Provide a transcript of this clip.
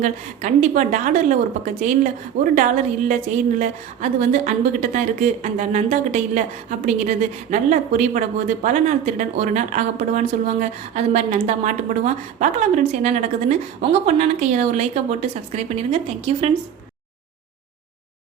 கண்டிப்பாக டாலரில் ஒரு பக்கம் செயினில் ஒரு டாலர் இல்லை, செயினில் அது வந்து அன்புக்கிட்ட தான் இருக்குது, அந்த நந்தா கிட்ட இல்லை அப்படிங்கிறது நல்லா புரியப்பட போது. பல நாள் திருடன் ஒரு நாள் ஆகப்படுவான்னு சொல்லுவாங்க. அது மாதிரி நந்தா மாட்டுப்படுவான். பார்க்கலாம் ஃப்ரெண்ட்ஸ் என்ன நடக்குதுன்னு. உங்கள் பொண்ணான கையில் ஒரு லைக்கை போட்டு சப்ஸ்கிரைப் பண்ணிடுங்க. Thank you friends.